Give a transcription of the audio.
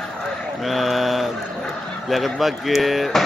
لیاقت باغ کے۔